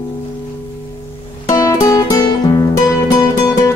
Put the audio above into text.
(no speech)